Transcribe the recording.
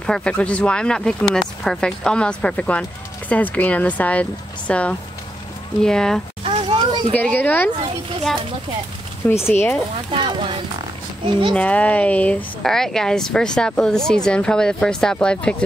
Perfect, which is why I'm not picking this perfect, almost perfect one, because it has green on the side, so yeah. You got a good one? Look at this one, look at. Can we see it? I want that one. Nice. All right guys, first apple of the season, probably the first apple I've picked.